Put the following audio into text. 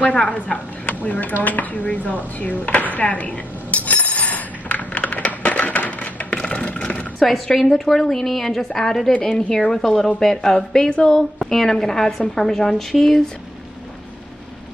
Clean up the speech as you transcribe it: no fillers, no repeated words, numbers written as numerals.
Without his help. We were going to resort to stabbing it. So I strained the tortellini and just added it in here with a little bit of basil, and I'm gonna add some Parmesan cheese.